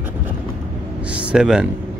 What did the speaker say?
7.